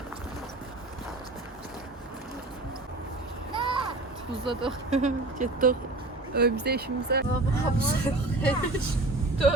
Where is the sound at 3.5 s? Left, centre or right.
Centre.